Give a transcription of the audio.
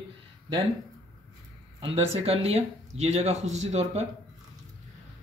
Then अंदर से कर लिया ये जगह खुसूसी तौर पर।